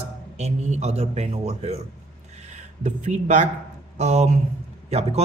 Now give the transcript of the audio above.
any other pen over here. The feedback, yeah, because